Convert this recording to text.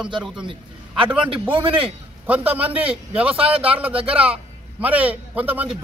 జరుగుతుంది. అటువంటి భూమిని కొంతమంది వ్యవసాయదారుల దగ్గర మరి కొంతమంది.